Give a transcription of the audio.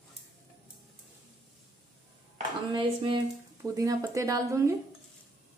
अब मैं इसमें पुदीना पत्ते डाल दूंगी।